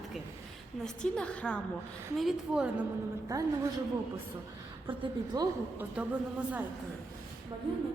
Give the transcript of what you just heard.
На стінах храму не відтворено монументального живопису, проте підлогу оздоблено мозаїкою. Малюнок.